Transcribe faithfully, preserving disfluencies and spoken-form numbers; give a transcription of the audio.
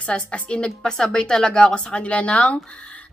As, as in, nagpasabay talaga ako sa kanila ng